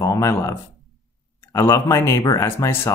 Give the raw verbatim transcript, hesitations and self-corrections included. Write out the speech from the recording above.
All my love. I love my neighbor as myself.